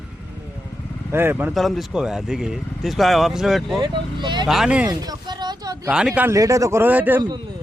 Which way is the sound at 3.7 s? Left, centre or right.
Right.